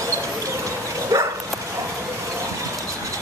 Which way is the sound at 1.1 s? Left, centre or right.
Right.